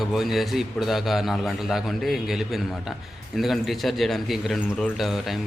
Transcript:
భోజనం చేసి ఇప్పుడు దాకా 4 గంటల దాకా ఉండి ఇంక వెళ్ళిపోయింది అనమాట. ఎందుకంటే డిశ్చార్జ్ చేయడానికి ఇంక 2-3 రోజులు టైం.